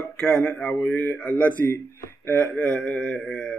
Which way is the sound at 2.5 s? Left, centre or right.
Centre.